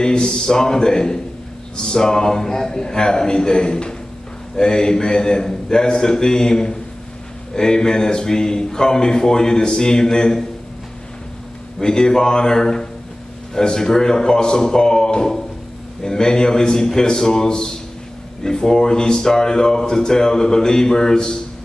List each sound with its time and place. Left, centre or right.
0.0 s speech: left
11.8 s speech: left